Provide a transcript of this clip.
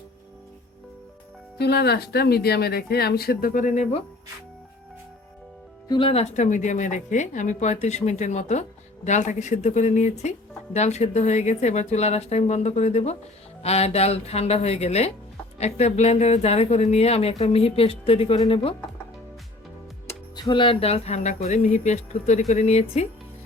চুলার আঁচটা মিডিয়ামে রেখে আমি সেদ্ধ করে নেব। চুলার আঁচটা মিডিয়ামে রেখে আমি 35 মিনিটের মতো ডালটাকে সেদ্ধ করে নিয়েছি। ডাল সেদ্ধ হয়ে গেছে। এবার চুলার আঁচটা আমি বন্ধ করে দেব। আর ডাল ঠান্ডা হয়ে গেলে একটা ব্লেন্ডারে জারে করে নিয়ে আমি একটা মিহি পেস্ট তৈরি করে নেব। ছোলার ডাল ঠান্ডা করে মিহি পেস্ট তৈরি করে নিয়েছি।